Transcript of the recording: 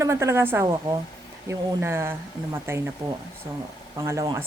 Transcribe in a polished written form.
Naman talaga asawa ko. Yung una, namatay na po. So, pangalawang